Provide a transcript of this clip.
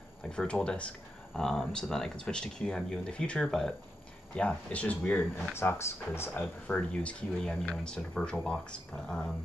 like virtual disk, so then I can switch to QEMU in the future. But yeah, it's just weird and it sucks because I would prefer to use QEMU instead of VirtualBox. But